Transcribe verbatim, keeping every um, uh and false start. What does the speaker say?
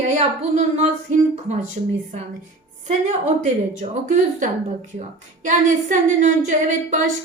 Ya bulunmaz Hint kumaşı misali. Seni o derece, o gözden bakıyor. Yani senden önce evet başka.